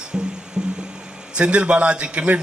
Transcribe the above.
செந்தில் பாலாஜிக்கு.